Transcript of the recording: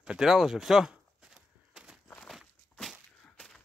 Потерял уже все?